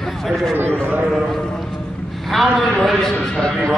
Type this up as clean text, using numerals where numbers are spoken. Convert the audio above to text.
How many races have you run?